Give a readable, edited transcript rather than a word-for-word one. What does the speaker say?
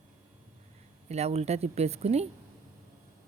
ఇలా ఉల్టా తిప్పేసుకుని.